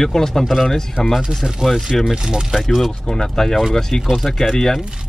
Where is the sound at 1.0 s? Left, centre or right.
Left.